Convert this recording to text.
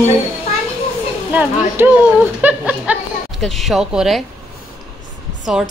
Love you too. आजकल शौक हो रहा है। शॉर्ट्स।